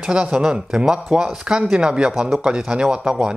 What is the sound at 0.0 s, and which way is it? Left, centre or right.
Speech, centre.